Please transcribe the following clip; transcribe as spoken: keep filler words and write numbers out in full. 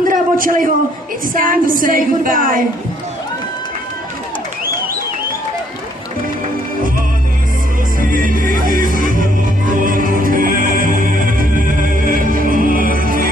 Andrea Bocelliho It's Time to Say Goodbye.